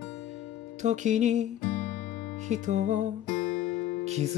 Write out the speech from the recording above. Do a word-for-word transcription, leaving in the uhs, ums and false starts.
時に人を傷。